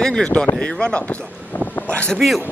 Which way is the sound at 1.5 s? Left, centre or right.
Left.